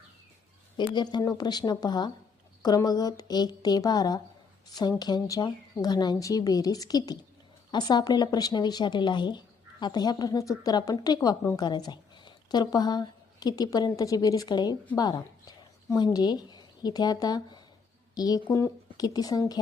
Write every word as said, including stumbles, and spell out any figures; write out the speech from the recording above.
विद्यार्थ्यांनो, प्रश्न पहा, क्रमगत एक ते बारा संख्यांच्या घनांची बेरीज किती, असा आपल्याला प्रश्न विचारलेला आहे. आता ह्या प्रश्नाचं उत्तर आपण ट्रिक वापरून करायचं आहे. तर पहा, कितीपर्यंतची बेरीज कडे बारा, म्हणजे इथे आता एकूण किती संख्या?